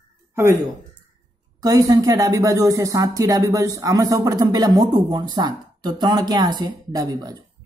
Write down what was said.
હવે જુઓ, કઈ સંખ્યા ડાબી બાજુ હશે? 7થી ડાબી બાજુ. આમાં સૌપ્રથમ પેલા મોટું કોણ? 7, તો 3 ક્યાં હશે? ડાબી બાજુ.